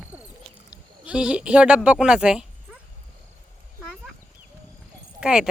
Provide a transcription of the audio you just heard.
ह्यो डब्बा कुणाचा आहे? काय?